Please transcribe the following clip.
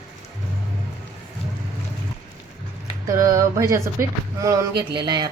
तर भज्याचं पीठ मळून घेतलेलं आहे.